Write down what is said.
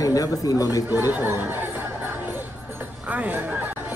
Ain't never seen Lil Mix go this hard. I have.